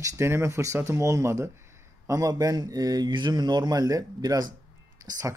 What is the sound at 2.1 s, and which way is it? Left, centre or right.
A man's voice, right.